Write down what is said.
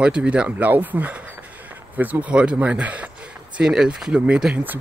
Heute wieder am Laufen. Versuche heute meine 10, 11 Kilometer hinzukriegen.